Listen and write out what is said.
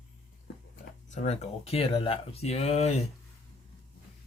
สำหรับก็โอเคแล้วล่ะพี่เอ้ย